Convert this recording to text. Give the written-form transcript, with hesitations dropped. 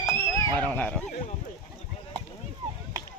आराम आराम.